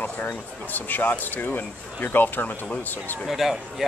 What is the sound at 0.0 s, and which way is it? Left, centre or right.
Speech, left.